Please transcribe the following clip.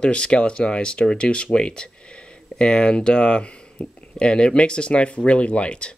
They're skeletonized to reduce weight, and it makes this knife really light.